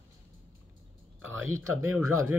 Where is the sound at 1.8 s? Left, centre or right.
Centre.